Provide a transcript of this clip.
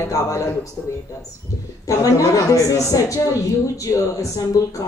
Kaavaalaa looks the way it does. Tamanna, this is such a huge assembled cast.